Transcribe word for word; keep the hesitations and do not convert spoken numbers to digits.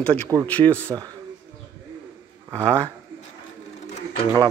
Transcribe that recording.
De cortiça. Ah, então ela